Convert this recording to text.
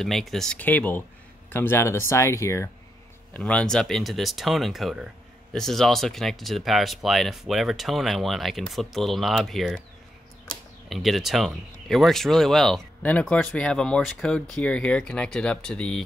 To make this cable, comes out of the side here and runs up into this tone encoder. This is also connected to the power supply, and if whatever tone I want, I can flip the little knob here and get a tone. It works really well. Then of course we have a Morse code keyer here connected up to the